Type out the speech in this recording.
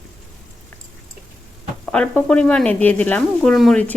অল্প পরিমাণে দিয়ে দিলাম গোলমরিচের।